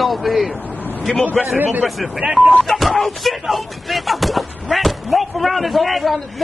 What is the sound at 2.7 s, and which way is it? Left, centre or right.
Speech, centre.